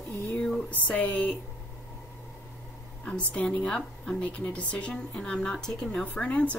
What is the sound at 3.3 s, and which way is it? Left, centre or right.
Speech, centre.